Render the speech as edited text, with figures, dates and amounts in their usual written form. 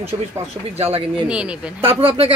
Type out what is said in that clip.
300 piece 500 piece যা লাগে নিয়ে নেবেন। তারপর আপনাকে।